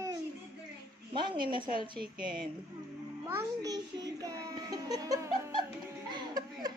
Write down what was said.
Mang Inasal chicken. Monkey chicken.